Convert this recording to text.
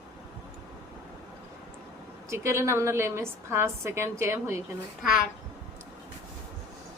ᱪᱤᱠᱟᱹ ᱞᱮᱱᱟᱢ ᱚᱱᱟ ᱞᱟᱹᱭ ᱢᱮ, ᱯᱷᱟᱥᱴ ᱥᱮᱠᱮᱱᱰ ᱪᱮᱫ ᱮᱢ ᱦᱩᱭ ᱠᱟᱱᱟ? ᱯᱷᱟᱥᱴ᱾